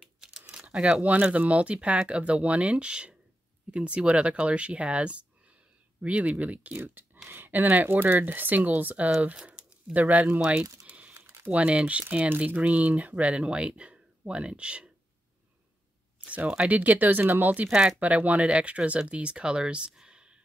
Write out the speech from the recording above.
I got one of the multi-pack of the 1 inch. You can see what other colors she has. Really, really cute. And then I ordered singles of the red and white 1 inch and the green, red and white 1 inch. So I did get those in the multi-pack, but I wanted extras of these colors.